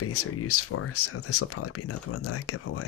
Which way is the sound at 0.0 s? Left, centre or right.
Left.